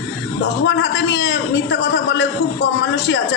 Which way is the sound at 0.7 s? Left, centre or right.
Left.